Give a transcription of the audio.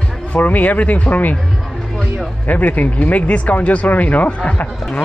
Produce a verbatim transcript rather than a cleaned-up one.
For me, everything for me. For you. Everything. You make discount just for me, no? Nu?